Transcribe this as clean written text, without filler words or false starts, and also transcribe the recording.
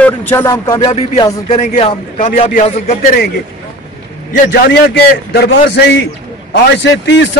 और इंशाअल्लाह हम कामयाबी भी हासिल करेंगे, हम कामयाबी हासिल करते रहेंगे। ये जालियां के दरबार से ही आज से 30।